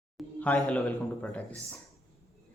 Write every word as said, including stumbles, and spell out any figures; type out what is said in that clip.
Hi, hello, welcome to Pratakis.